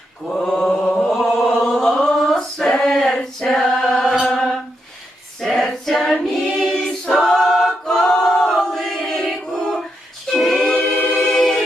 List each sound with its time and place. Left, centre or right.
0.3 s mantra: centre
1.1 s a capella: centre
3.2 s female singing: centre
3.8 s chant: centre
5.4 s female singing: centre
6.2 s a capella: centre
10.3 s choir: centre
10.8 s choir: left
11.1 s choir: centre